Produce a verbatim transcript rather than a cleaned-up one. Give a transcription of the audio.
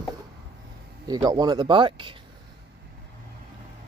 You got one at the back.